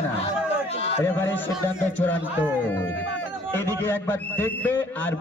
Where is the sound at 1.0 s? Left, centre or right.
Centre.